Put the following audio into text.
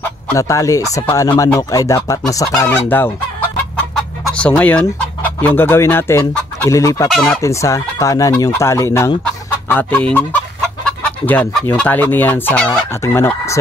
Na tali sa paa ng manok ay dapat nasa kanan daw. So ngayon, yung gagawin natin, ililipat po natin sa kanan yung tali ng ating dyan, yung tali niyan sa ating manok. So